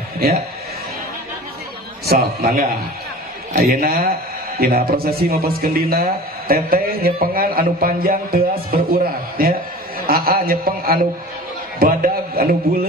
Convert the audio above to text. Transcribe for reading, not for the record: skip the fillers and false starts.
Ya. Sok mangga. Ayeuna dina prosesi meupeuskeun dina teteh nyepengan anu panjang teuas berurat ya. Aa nyepeng anu badag anu buleud.